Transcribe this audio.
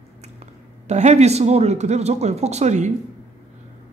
Heavy snow를 그대로 적고요. 폭설이.